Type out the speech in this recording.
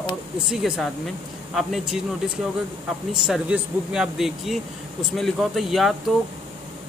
और उसी के साथ में आपने एक चीज़ नोटिस किया होगा कि अपनी सर्विस बुक में आप देखिए, उसमें लिखा होता है या तो।